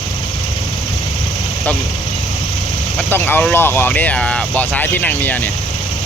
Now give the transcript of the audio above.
มันต้องเอาลอกออกเนี่ยเบาะซ้ายที่นั่งเมียเนี่ย